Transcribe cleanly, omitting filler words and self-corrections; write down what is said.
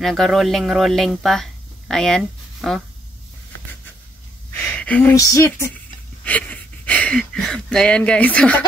Naga-rolling-rolling pa. Ayan. Oh. Oh, shit. Ayan, guys.